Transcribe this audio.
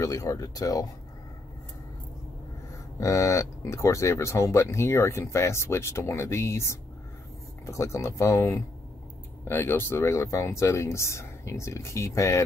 Really hard to tell. Of course, they have his home button here, or you can fast switch to one of these. If I click on the phone, it goes to the regular phone settings. You can see the keypad.